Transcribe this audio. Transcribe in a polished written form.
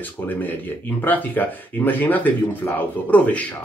Scuole medie. In pratica, immaginatevi un flauto rovesciato.